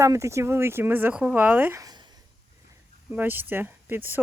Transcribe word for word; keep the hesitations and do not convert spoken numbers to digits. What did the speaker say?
Саме такі великі ми заховали. Бачите, під.